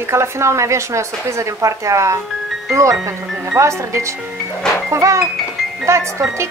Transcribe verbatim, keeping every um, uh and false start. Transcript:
Ca la final mai avem și noi o surpriză din partea lor pentru dumneavoastră, deci cumva dați tortică.